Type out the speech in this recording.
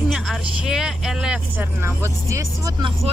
Архея Элефтерна. Вот здесь вот находится.